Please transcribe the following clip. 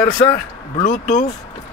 Bluetooth.